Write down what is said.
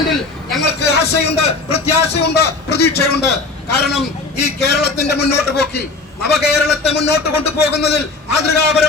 ഞങ്ങൾക്ക് ആശയുണ്ട്, പ്രത്യാശയുണ്ട്, പ്രതീക്ഷയുണ്ട്. കാരണം ഈ കേരളത്തിന്റെ മുന്നോട്ട് പോക്കിൽ, നവകേരളത്തെ മുന്നോട്ട് കൊണ്ടുപോകുന്നതിൽ മാതൃകാപരമായ.